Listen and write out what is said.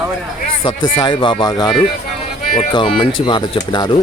సత్యసాయి బాబా గారు ఒక మంచి మాట చెప్పినారు.